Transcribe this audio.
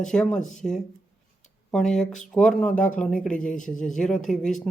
Same જ છે, પણ એક સ્કોરનો દાખલો નીકળી જાય છે, જે 0થી 20.